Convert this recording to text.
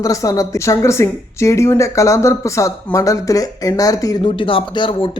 സ്ഥാനാർത്ഥി ശങ്കർ സിംഗ്, JDUവിന്റെ കലാന്തർ പ്രസാദ് മണ്ഡലത്തിലെ 8246 വോട്ടിന്.